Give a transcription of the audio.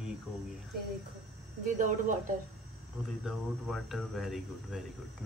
ठीक हो गया। ये देखो, without water। Without water, very good, very good।